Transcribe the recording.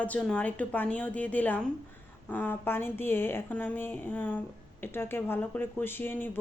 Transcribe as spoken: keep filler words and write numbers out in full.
জন্য আর একটু পানিও দিয়ে দিলাম। পানি দিয়ে এখন আমি এটাকে ভালো করে কষিয়ে নিব।